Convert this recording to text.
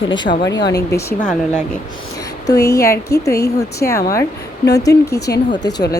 হলে সবারই অনেক বেশি ভালো লাগে। তো এই আর কি, তো এই হচ্ছে আমার নতুন কিচেন হতে চলে।